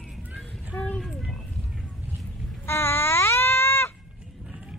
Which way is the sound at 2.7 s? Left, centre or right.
Left.